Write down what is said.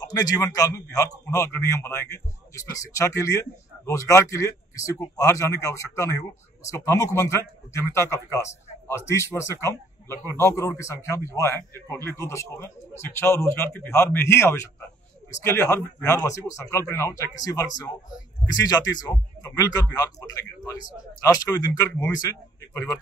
अपने जीवन काल में बिहार को पुनः अग्रणी हम बनाएंगे, जिसमें शिक्षा के लिए, रोजगार के लिए किसी को बाहर जाने की आवश्यकता नहीं हो। उसका प्रमुख मंत्र है उद्यमिता का विकास। आज 30 वर्ष से कम लगभग 9 करोड़ की संख्या में युवा हैं, जिनको अगले 2 दशकों में शिक्षा और रोजगार की बिहार में ही आवश्यकता है। इसके लिए हर बिहारवासी को संकल्प लेना हो, चाहे किसी वर्ग से हो, किसी जाति से हो, तो मिलकर बिहार को बदलेंगे। आज इस राष्ट्रकवि दिनकर की भूमि से एक परिवर्तन।